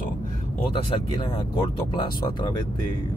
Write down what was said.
otras se alquilan a corto plazo a través de